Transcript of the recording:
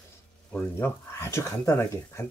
오늘은요, 아주 간단하게.